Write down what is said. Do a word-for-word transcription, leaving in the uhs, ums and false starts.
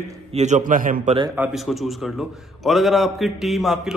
ये जो अपना हैम्पर है आप इसको चूज कर लो। और अगर आपकी टीम आपकी।